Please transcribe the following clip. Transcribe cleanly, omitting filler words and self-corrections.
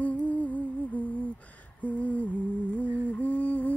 Ooh, ooh, ooh.